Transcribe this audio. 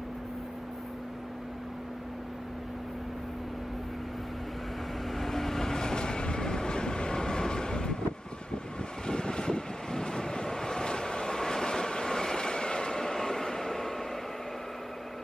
(no speech)